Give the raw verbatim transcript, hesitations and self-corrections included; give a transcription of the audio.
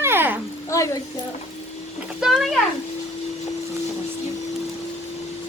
Ay bak ya. İki tane gelmiş.